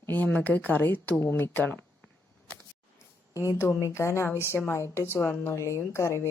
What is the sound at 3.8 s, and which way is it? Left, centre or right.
A woman's voice, left.